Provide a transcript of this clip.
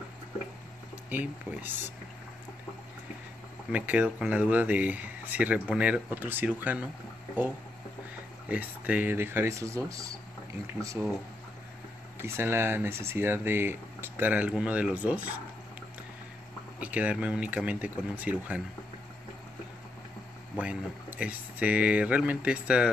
Y pues me quedo con la duda de si reponer otro cirujano o dejar esos dos. Incluso quizá la necesidad de quitar alguno de los dos y quedarme únicamente con un cirujano. Bueno, realmente esta